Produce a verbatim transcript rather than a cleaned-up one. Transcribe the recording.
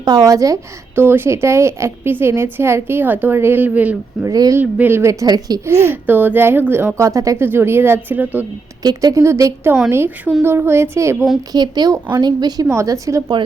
পাওয়া যায়, তো সেটাই এক পিস এনেছে আর কি, হয়তো rail bell rail velvet আর কি। তো যাই হোক, কথাটা একটু জড়িয়ে যাচ্ছিলো। তো কেকটা কিন্তু দেখতে অনেক সুন্দর হয়েছে এবং খেতেও অনেক বেশি মজা ছিল। পরে।